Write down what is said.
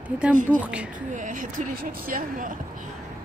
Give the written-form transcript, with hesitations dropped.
Édimbourg. Tous les gens qu'il y a, moi.